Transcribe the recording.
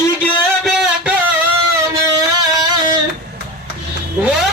के बेटो में। वो।